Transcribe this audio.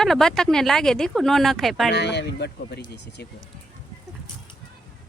એટલે બતકને લાગે દીકુ, નો નખાય પાણીમાં. આવીને બટકો ભરી જશે ચેકો.